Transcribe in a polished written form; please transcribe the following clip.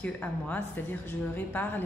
Que à moi, c'est-à-dire que je répare.